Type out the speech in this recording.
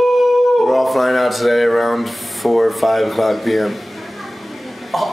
We're all flying out today around 4 or 5 o'clock p.m.